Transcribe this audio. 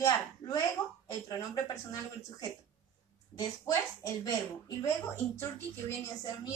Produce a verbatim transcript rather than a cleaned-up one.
Luego el pronombre personal o el sujeto. Después el verbo. Y luego in Turkey, que viene a ser mi.